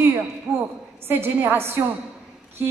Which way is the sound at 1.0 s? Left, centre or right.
Right.